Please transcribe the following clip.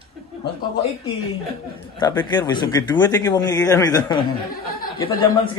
Mas Koko iki. Tak pikir wis sugih duit iki wong iki kan gitu. Kita zaman.